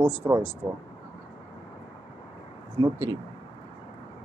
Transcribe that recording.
Устройству внутри.